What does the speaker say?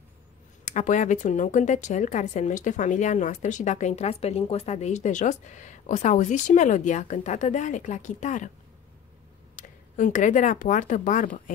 Apoi aveți un nou cântecel care se numește Familia Noastră și dacă intrați pe linkul ăsta de aici de jos, o să auziți și melodia cântată de Alec la chitară. Încrederea poartă barbă.